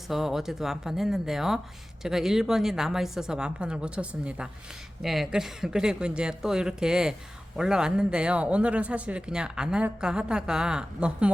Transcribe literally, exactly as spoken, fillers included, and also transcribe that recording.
어제도 완판했는데요. 제가 일 번이 남아 있어서 완판을 못 쳤습니다. 네, 그리고 이제 또 이렇게 올라왔는데요. 오늘은 사실 그냥 안 할까 하다가 너무